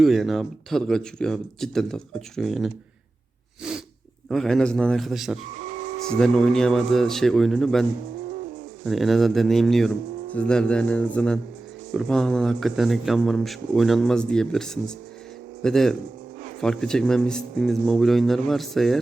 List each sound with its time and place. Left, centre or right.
0.0 s speech: centre
3.6 s sneeze: centre
4.3 s speech: centre
5.5 s a sound: right
6.1 s speech: centre